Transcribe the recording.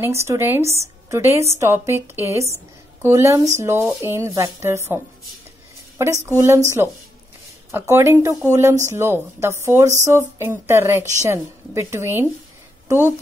Morning students, today's topic is Coulomb's law in vector form. What is Coulomb's law? According to Coulomb's law, the force of interaction between two